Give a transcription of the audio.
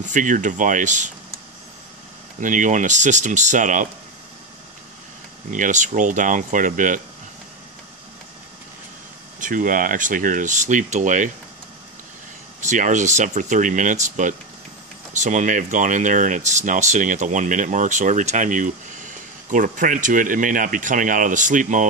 Configure device, and then you go into system setup, and you got to scroll down quite a bit to actually here it is, sleep delay. See, ours is set for 30 minutes, but someone may have gone in there and it's now sitting at the 1 minute mark. So every time you go to print to it, it may not be coming out of the sleep mode.